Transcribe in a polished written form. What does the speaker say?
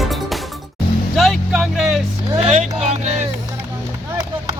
Jai Congress, Jai Congress.